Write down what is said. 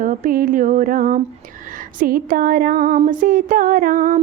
પીલ્યો Ram. Sitaram Sitaram.